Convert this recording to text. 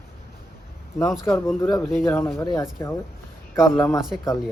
নমস্কার বন্ধুরা, ভিলেজ রান্নাঘরে আজকে হবে কাতলা মাছের কালিয়া।